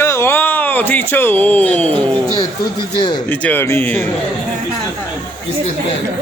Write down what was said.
Wow, teacher. โอ้ Teacher, two teacher. Teacher นี่ Businessman.